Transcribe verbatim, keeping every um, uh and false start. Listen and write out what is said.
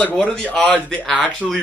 Like, what are the odds they actually